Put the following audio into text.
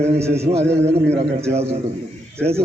చేసినాం, అదేవిధంగా మీరు అక్కడ చేయాల్సి ఉంటుంది. చేసి.